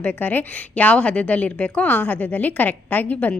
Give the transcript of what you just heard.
ಬೇಕಾದ್ರೆ ಯಾವ ಹದದಲ್ಲಿರಬೇಕೋ ಆ ಹದದಲ್ಲಿ ಕರೆಕ್ಟಾಗಿ ಬಂದಿದೆ.